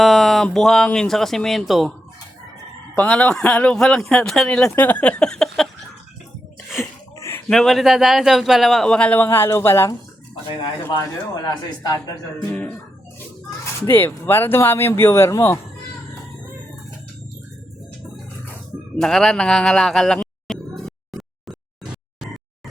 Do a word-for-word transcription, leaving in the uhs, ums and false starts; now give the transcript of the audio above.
Buhangin sa semento. Pangalawang halo pa lang yata nila. Nabalita tayo sa palawa- pangalawang halo pa lang. Patay na sa banyo, wala sa standard. Hindi, para dumami yung viewer mo. Nakaraan, nangangalakal lang.